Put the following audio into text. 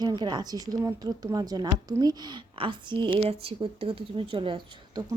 এখানকার আছি শুধুমাত্র তোমার জন্য, আর তুমি আসছি এ যাচ্ছি করতে করতে তুমি চলে যাচ্ছ। তখন।